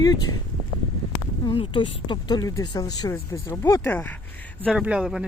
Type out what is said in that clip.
Ну, тобто люди залишились без роботи, а заробляли вони.